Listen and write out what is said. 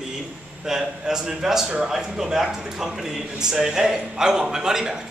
Mean that as an investor, I can go back to the company and say, hey, I want my money back.